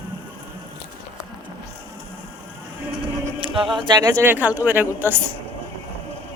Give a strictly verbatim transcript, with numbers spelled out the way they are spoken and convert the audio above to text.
জায়গায় জায়গায় খালতো বেড়ে ঘুরতাছে।